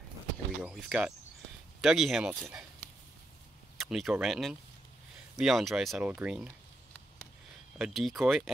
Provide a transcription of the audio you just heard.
Here we go. We've got Dougie Hamilton, Mikko Rantanen, Leon Draisaitl green, a decoy,